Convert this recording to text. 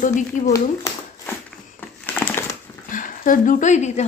দিকই বলুন, তো দুটোই দিতে।